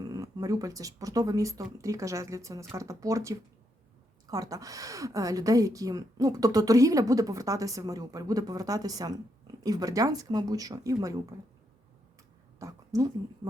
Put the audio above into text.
Маріуполь — це ж портове місто, трійка жезлів — це у нас карта портів, карта людей, які. Ну, тобто торгівля буде повертатися в Маріуполь, буде повертатися і в Бердянськ, мабуть, що, і в Маріуполь. Так, ну,